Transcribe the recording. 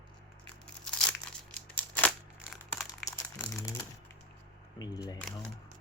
นี้ มีแล้ว